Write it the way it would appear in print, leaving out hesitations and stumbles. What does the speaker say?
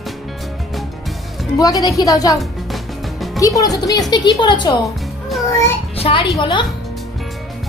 বুয়াকে দেখিয়ে দাও, যাও। কি পরেছো তুমি আজকে? কি পরেছো? শাড়ি বলো।